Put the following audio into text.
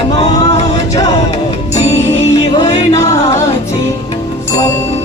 माझ्या जीवनाचे.